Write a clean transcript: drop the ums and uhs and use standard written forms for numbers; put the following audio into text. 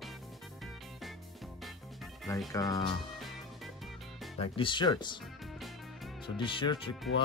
Like these shirts. So these shirts require